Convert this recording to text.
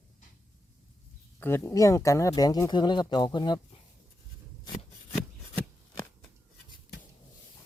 เกิดเลี่ยงกันครับแดงเชียงครึ่งเลยครับดอกเพิ่นครับ